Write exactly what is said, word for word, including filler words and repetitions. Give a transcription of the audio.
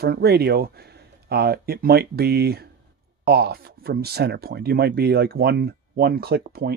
Radio, uh, it might be off from center point. You might be like one, one click point.